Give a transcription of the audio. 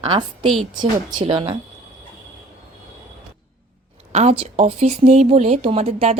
আসতে ইচ্ছে হচ্ছিল না। আজ অফিস নেই বলে তোমাদের দাদা।